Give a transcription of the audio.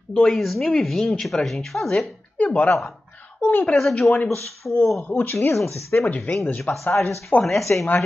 2020 para a gente fazer e bora lá. Uma empresa de ônibus utiliza um sistema de vendas de passagens que fornece a imagem.